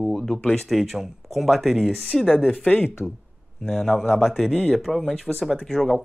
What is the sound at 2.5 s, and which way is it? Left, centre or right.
Speech, left.